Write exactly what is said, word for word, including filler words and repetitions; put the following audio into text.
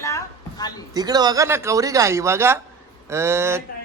तिकडे बघा ना, कवरी गाई बघा. अं,